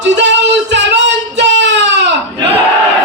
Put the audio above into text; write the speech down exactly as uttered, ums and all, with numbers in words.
जिजाऊ साहेबांचा.